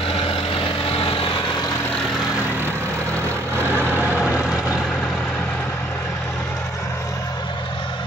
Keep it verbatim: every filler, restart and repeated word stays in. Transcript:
(no speech)